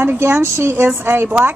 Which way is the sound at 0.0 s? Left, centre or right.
Right.